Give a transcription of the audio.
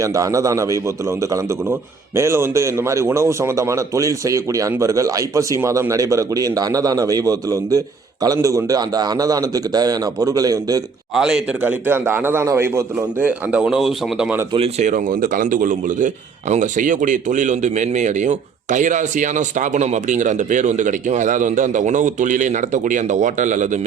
அந்த அன்னதான வைபவத்தில் வந்து கலந்துக்கணும். மேலும் வந்து இந்த மாதிரி உணவு சம்பந்தமான தொழில் செய்யக்கூடிய அன்பர்கள் ஐப்பசி மாதம் நடைபெறக்கூடிய இந்த அன்னதான வைபவத்தில் வந்து கலந்து கொண்டு அந்த அன்னதானத்துக்கு தேவையான பொருட்களை வந்து ஆலயத்திற்கு அளித்து அந்த அன்னதான வைபவத்தில் வந்து அந்த உணவு சம்பந்தமான தொழில் செய்கிறவங்க வந்து கலந்து கொள்ளும் பொழுது அவங்க செய்யக்கூடிய தொழில் வந்து மேன்மை அடையும். கைராசியான ஸ்தாபனம் அப்படிங்கிற அந்த பேர் வந்து கிடைக்கும். அதாவது வந்து அந்த உணவு தொழிலை நடத்தக்கூடிய அந்த ஹோட்டல் அல்லது